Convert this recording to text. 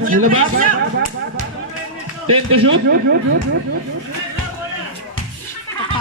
Nilabas. 10 to shoot.